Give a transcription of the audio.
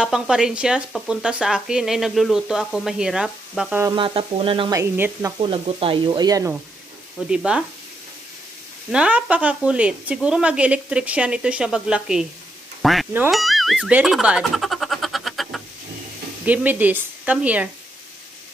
Tapang pa rin siya papunta sa akin. Ay, nagluluto ako, mahirap. Baka matapunan ng mainit. Naku, lagot tayo. Ayan o. O, diba? Napakakulit. Siguro mag-electric siya nito siya maglaki. No? It's very bad. Give me this. Come here.